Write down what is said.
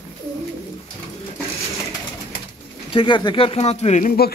Teker teker kanat verelim. Bak.